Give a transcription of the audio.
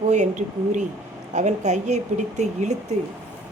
போ என்று கூறி அவன் கையை பிடித்து இழுத்து.